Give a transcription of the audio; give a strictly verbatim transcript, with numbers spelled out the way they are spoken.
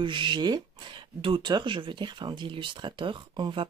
J'ai, d'auteurs, je veux dire, enfin d'illustrateurs. On va